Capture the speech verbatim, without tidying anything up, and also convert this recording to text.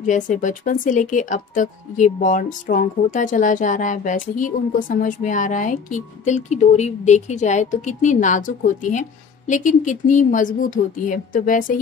जैसे बचपन से लेके अब तक ये बॉन्ड स्ट्रांग होता चला जा रहा है, वैसे ही उनको समझ में आ रहा है कि दिल की डोरी देखी जाए तो कितनी नाजुक होती है, लेकिन कितनी मजबूत होती है। तो वैसे ही।